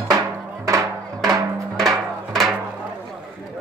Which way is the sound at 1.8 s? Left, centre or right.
Centre.